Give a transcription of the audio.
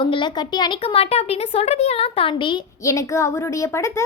உங்களை கட்டி அணைக்க மாட்டேன் அப்படின்னு சொல்றதையெல்லாம் தாண்டி எனக்கு அவருடைய படத்தை